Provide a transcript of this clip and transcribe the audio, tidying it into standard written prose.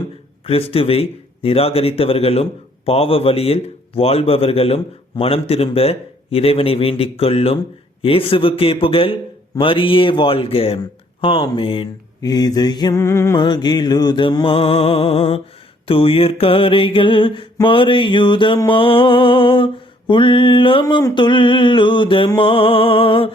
கிறிஸ்துவை நிராகரித்தவர்களும் பாவ வழியில் வாழ்பவர்களும் மனம் திரும்ப இறைவனை வேண்டிக் கொள்ளும். இயேசுவுக்கே புகழ். மரியே வாழ்க. ஆமேன். இதயம் மகிழுதம்மா, துயர்கரைகள் மறையுதம்மா, உள்ளமும் துள்ளுதம்மா.